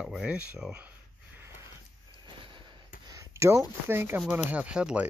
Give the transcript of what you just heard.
That way, so don't think I'm going to have headlights.